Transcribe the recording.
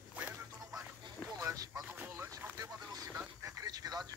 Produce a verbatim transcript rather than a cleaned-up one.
O Everton não marca como um volante, mas o volante não tem uma velocidade, não tem a criatividade.